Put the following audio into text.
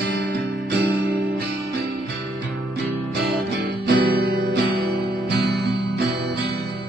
(no speech)